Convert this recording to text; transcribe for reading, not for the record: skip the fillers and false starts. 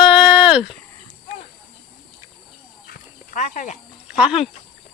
Qab heev.